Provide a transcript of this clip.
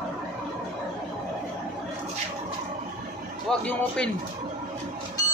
Huwag yung open.